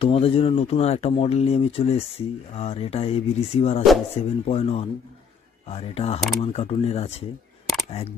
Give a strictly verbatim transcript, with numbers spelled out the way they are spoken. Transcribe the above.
তোমাদের জন্য নতুন আর একটা মডেল নিয়ে আমি চলে এসেছি। আর এটা এবি রিসিভার আছে seven point one, আর এটা হারমান কার্টুনের আছে। এক।